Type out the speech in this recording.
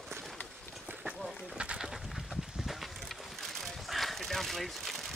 Sit down, please.